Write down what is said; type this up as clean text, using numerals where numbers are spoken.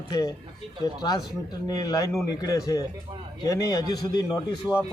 છે કે ટ્રાન્સમીટરની લાઈનો નીકળે છે, જેની હજી સુધી નોટિસો.